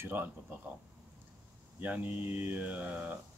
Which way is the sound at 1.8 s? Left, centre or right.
Right.